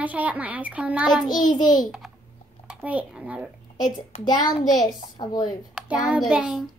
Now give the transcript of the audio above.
I try out my ice clone? Not on you. It's easy. Wait, I'm not. It's down this, I believe. Down a bang.